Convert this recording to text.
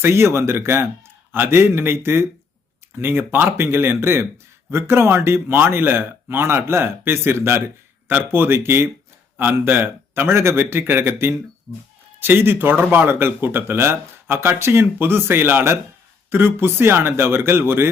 செய்ய வந்திருக்கேன், அதே நினைத்து நீங்க பார்ப்பீங்கள் என்று விக்கிரவாண்டி மாநில மாநாட்டில் பேசியிருந்தார். தற்போதைக்கு அந்த தமிழக வெற்றி கழகத்தின் செய்தி தொடர்பாளர்கள் கூட்டத்தில் அக்கட்சியின் பொதுச் செயலாளர் திரு புஸ்ஸி ஆனந்த் அவர்கள் ஒரு